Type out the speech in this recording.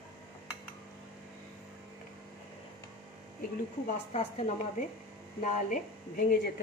এগুলো খুব আস্তে আস্তে নামাবে, না হলে ভেঙে যেতে।